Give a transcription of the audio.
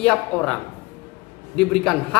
Setiap orang diberikan hak.